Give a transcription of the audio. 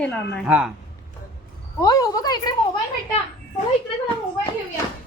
घेणार नाही. हा. होय हो, बघा इकडे मोबाईल भेटता. चला इकडे, चला मोबाईल घेऊया.